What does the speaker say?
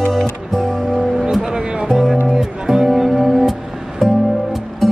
사랑해요. 한번 해.